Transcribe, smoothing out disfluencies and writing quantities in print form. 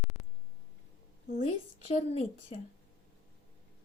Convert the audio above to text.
Лис Черниця.